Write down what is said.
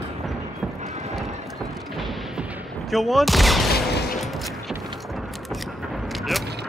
Kill one? Yep.